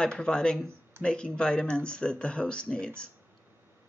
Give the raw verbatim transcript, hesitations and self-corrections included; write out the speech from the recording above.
Providing, making vitamins that the host needs.